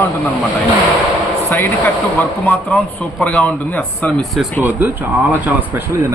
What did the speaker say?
ఉంటుంది అనమాట. Side cut work మాత్రం సూపర్ గా ఉంటుంది. అస్సలు మిస్ చేసుకోవద్దు. చాలా చాలా స్పెషల్ ఇది.